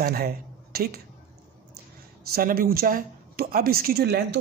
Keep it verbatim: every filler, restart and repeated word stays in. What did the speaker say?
सन है, ठीक, सन अभी ऊंचा है, तो अब इसकी जो लेंथ।